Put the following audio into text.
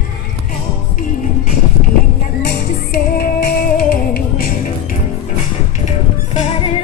Ain't got much to say. But